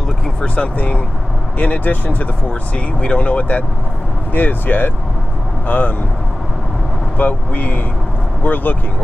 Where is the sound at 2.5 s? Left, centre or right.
Left.